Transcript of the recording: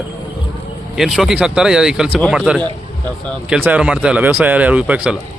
ಏನು ಶೋಕಿಗೆ ಸಾಕ್ತಾರೆ, ಈ ಕೆಲ್ಸಕ್ಕೂ ಮಾಡ್ತಾರೆ? ಕೆಲಸ. ಕೆಲಸ ಯಾರು ಮಾಡ್ತಾ ಇಲ್ಲ, ವ್ಯವಸಾಯ ಯಾರು ಉಪಯೋಗಿಸಲ್ಲ.